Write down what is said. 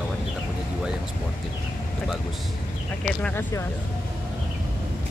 Kita punya jiwa yang sportif, itu bagus. Oke, terima kasih, Mas. Ya.